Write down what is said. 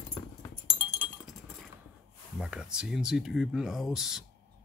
Magazin sieht übel aus.